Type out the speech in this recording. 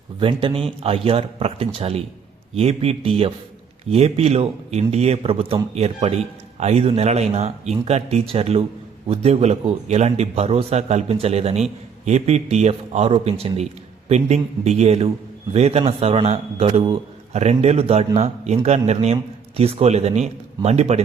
వెంటనే ఐఆర్ ప్రకటించాలి. ఏపీటీఎఫ్. ఏపీలో ఎన్డీఏ ప్రభుత్వం ఏర్పడి 5 నెలలైనా ఇంకా టీచర్లు, ఉద్యోగులకు ఎలాంటి భరోసా కల్పించలేదని ఏపీటీఎఫ్ ఆరోపించింది. పెండింగ్ డిఏలు, వేతన సవరణ గడువు 2 ఏళ్లు దాటినా ఇంకా నిర్ణయం తీసుకోలేదని మండిపడింది.